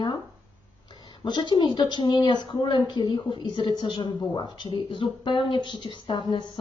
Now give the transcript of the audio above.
Możecie mieć do czynienia z królem kielichów i z rycerzem buław, czyli zupełnie przeciwstawne